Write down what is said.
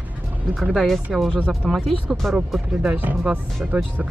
Когда я села уже за автоматическую коробку передач, смогла сосредоточиться.